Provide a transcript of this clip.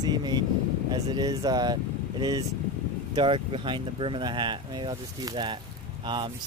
See me, as it is dark behind the brim of the hat. Maybe I'll just do that.